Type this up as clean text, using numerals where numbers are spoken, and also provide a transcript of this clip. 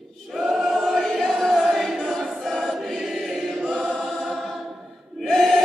Що я й насадила.